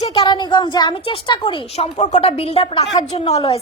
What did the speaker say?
কেরানীগঞ্জে আমি চেষ্টা করি সম্পর্কটা বিল্ড আপ রাখার জন্য অলওয়েজ।